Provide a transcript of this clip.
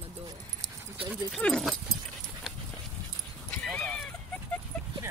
The door. So I'm just. Hold on. Come here.